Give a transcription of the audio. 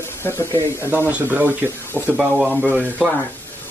Huppakee. En dan is het broodje of de bouwhamburger klaar.